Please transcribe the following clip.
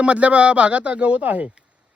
मधल्या भागात गवत आहे.